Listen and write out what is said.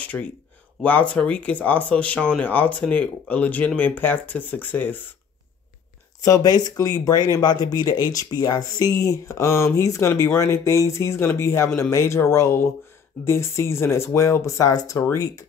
Street, while Tariq is also shown an alternate, a legitimate path to success. So basically, Brayden about to be the HBIC. He's going to be running things. He's going to be having a major role this season as well, besides Tariq.